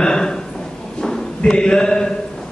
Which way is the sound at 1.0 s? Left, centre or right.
Centre.